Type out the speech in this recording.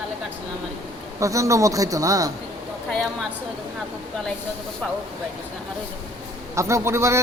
কাটছে না আমার। প্রচন্ড মদ খাইতো না? খাইয়া মারছে, হাত পালাইছে, পাও কুবাই দিছে আমার। আপনার পরিবারের।